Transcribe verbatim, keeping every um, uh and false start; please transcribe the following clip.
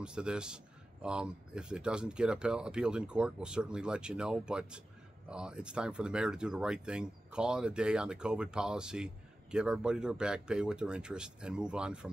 To this. Um, if it doesn't get appeal, appealed in court, we'll certainly let you know. But uh, it's time for the mayor to do the right thing. Call it a day on the COVID policy, give everybody their back pay with their interest, and move on from.